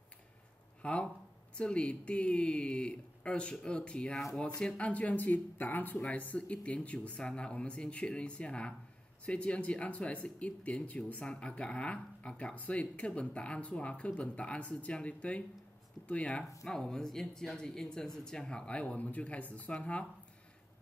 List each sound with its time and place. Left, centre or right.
0.8 s speech: centre
5.9 s speech: left